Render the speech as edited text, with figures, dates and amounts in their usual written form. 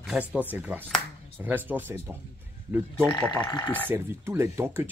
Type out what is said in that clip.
Restaure ses grâces. Restaure ses dons. Le don, papa, pour te servir. Tous les dons que tu